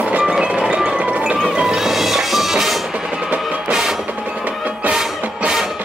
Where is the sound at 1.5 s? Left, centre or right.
Centre.